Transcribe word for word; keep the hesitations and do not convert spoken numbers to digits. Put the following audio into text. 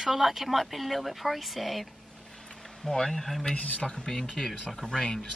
Feel like it might be a little bit pricey. Why? Homebase is just like a B and Q. It's like a range. It's